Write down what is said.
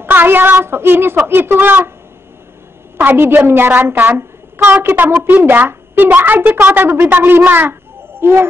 Kaya lah, so ini, so itulah. Tadi dia menyarankan, kalau kita mau pindah, pindah aja ke hotel berbintang 5. Iya.